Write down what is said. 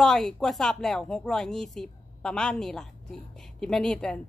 600 กว่าซับแล้ว 620 ประมาณนี้ล่ะ ที่แม่นิด